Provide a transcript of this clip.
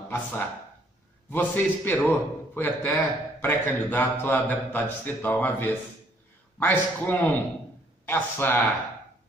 Passar. Você esperou, foi até pré-candidato a deputado distrital uma vez. Mas com essa